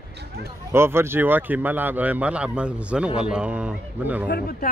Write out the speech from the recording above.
Ho vir jî wekî melab, melab mezin wella, min ro.